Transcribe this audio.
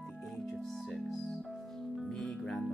The age of 6, me, Grandma.